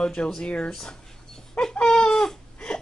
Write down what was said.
Mojo's ears.